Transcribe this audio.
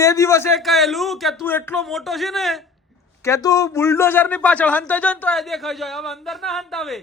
એ દિવસે કહેલું કે તું એટલો મોટો છે ને કે તું બુલડોઝર ની પાછળ હંતાઈ જાય ને તો એ દેખાઈ જાય, હવે અંદર ના હંતાવે.